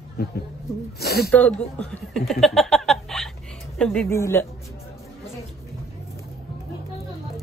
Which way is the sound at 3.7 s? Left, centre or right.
Centre.